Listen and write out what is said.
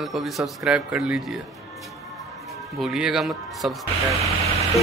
को भी सब्सक्राइब कर लीजिए, भूलिएगा मत सब्सक्राइब।